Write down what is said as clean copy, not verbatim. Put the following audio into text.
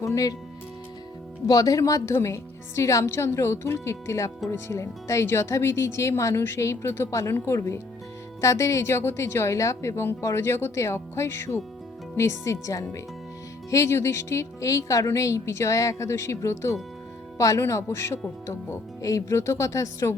রাবণের বধের মাধ্যমে শ্রীরামচন্দ্র অতুল কীর্তি লাভ করেছিলেন। তাই যথাবিধি যে মানুষ এই ব্রত পালন করবে তাদের এ জগতে জয়লাভ এবং পরজগতে অক্ষয় সুখ নিশ্চিত জানবে। হে যুধিষ্ঠির, এই কারণেই বিজয়া একাদশী ব্রত পালন অবশ্য কর্তব্য। এই ব্রত কথা শ্রবণ।